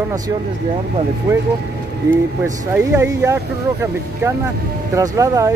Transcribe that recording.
Donaciones de arma de fuego y pues ahí ya Cruz Roja Mexicana traslada a